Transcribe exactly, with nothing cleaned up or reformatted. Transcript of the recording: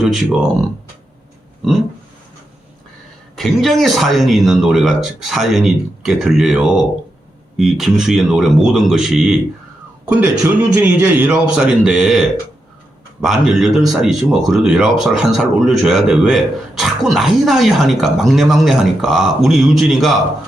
지금. 응? 굉장히 사연이 있는 노래가 사연이 있게 들려요. 이 김수희의 노래 모든 것이. 근데 전유진이 이제 열아홉 살인데 만 열여덟 살이지 뭐. 그래도 열아홉 살 한 살 올려줘야 돼. 왜? 자꾸 나이 나이 하니까, 막내 막내 하니까. 우리 유진이가.